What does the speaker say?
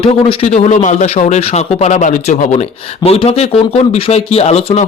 বৈঠক অনুষ্ঠিত হল মালদা শহরের সাঁকোপাড়া বাণিজ্য ভবনে। বৈঠকে কোন কোন বিষয়ে কি আলোচনা